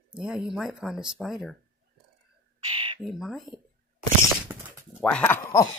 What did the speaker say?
Yeah, you might find a spider. You might. Wow.